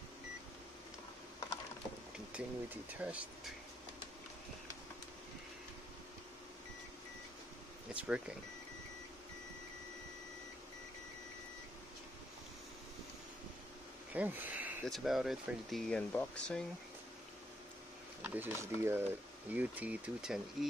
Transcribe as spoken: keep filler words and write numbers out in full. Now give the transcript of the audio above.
Continuity test. It's working. Okay, that's about it for the unboxing. This is the uh, U T two ten E.